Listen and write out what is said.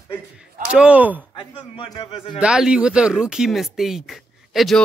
Joe. I feel more nervous than Dali with a rookie mistake. Hey, Joe.